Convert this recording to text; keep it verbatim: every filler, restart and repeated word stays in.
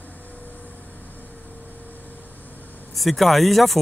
Se cair, já foi.